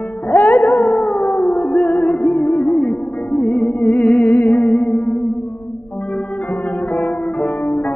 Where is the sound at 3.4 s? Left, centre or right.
Centre.